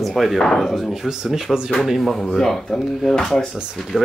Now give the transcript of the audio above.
Bei dir. Also ich wüsste nicht, was ich ohne ihn machen würde. Ja, dann wäre das scheiße. Das wäre